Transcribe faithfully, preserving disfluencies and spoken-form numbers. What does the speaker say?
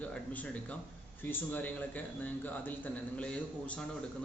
Admission എടുക്കാം. ഫീസും കാര്യങ്ങളൊക്കെ നിങ്ങൾക്ക് അതിൽ തന്നെ, നിങ്ങൾ ഏത് കോഴ്സാണോ എടുക്കുന്നത്.